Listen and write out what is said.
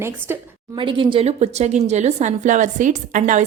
Next గుమ్మడి గింజలు, పుచ్చగింజలు, sunflower seeds and.